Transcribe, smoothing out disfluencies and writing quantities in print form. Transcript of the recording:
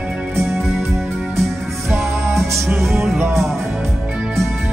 Far too long.